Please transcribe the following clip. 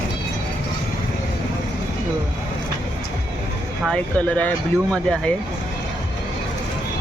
हे बघा. हा एक कलर आहे, ब्ल्यूमध्ये आहे.